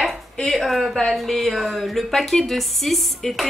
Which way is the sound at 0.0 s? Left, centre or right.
Centre.